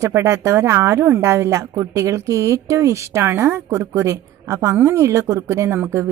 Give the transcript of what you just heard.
ഇഷ്ടപ്പെടാത്തവർ ആരും ഉണ്ടാവില്ല. കുട്ടികൾക്ക് ഏറ്റവും ഇഷ്ടമാണ് കുർക്കുറെ. അപ്പം അങ്ങനെയുള്ള കുർക്കുറെ നമുക്ക്